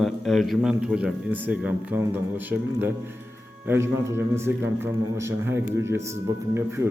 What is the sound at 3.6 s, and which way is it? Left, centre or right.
A man's voice, centre.